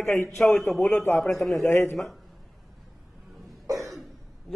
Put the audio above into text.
કઈ ઈચ્છા હોય તો બોલો, તો આપણે તમને દહેજમાં.